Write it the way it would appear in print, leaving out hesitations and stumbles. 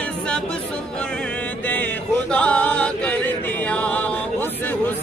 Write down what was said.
सब सुपुर्दे खुदा कर दिया। उस।